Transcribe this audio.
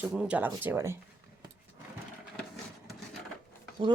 চোখ মুখ জ্বালা করছে এবারে। পুরো।